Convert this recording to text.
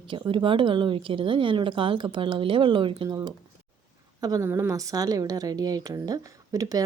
ഒരുപാട് വെള്ളം ഒഴിക്കരുത്. ഞാനിവിടെ 1/4 കപ്പ് അളവിലേ വെള്ളം ഒഴിക്കുന്നുള്ളൂ. അപ്പോൾ നമ്മുടെ മസാല ഇവിടെ റെഡി ആയിട്ടുണ്ട്. ഒരു.